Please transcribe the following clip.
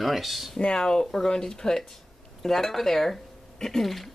Nice. Now we're going to put that over there.